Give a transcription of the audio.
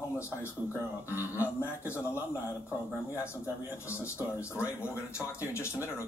Homeless high school girl. Mac is an alumni of the program. He has some very interesting stories. Great. Well, we're going to talk to you in just a minute.